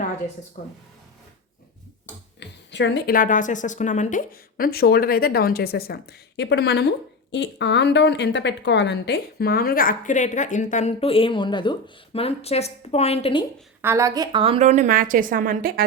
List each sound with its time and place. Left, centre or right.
0.6 s speech: left
2.4 s speech: left
13.8 s a woman's voice: centre; by 15.8 s right